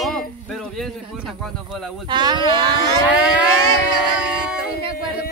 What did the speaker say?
Pero bien se acuerda cuándo fue la última. Me acuerdo.